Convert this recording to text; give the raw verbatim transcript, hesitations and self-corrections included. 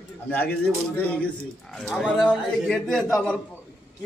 আমি আগে জীবন দেখে গেছি। আমার এখন এই গেট দিয়ে তো আমার।